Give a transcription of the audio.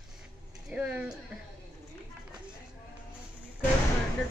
এবার।